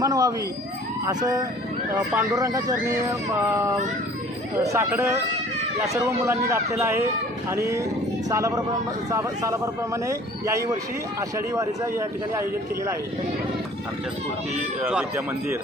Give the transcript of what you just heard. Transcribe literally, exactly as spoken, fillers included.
निर्माण व्हावी असं अ, पांडुरंगाचरणी अ, साकडं या सर्व मुलांनी घातलेलं आहे आणि सालाबादप्रमाणे सालाबादप्रमाणे याही वर्षी आषाढी वारीचं या ठिकाणी आयोजन केलेलं आहे. आमच्या स्फूर्ती अ, विद्या मंदिर.